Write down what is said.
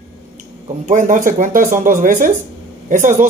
Como pueden darse cuenta, son dos veces. Esas dos.